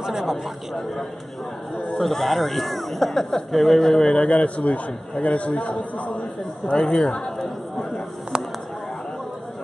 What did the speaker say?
Doesn't have a pocket for the battery. Okay, wait, wait, wait. I got a solution. I got a solution. Right here.